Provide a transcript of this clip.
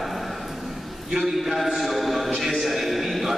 Io ringrazio Don Cesare Vito.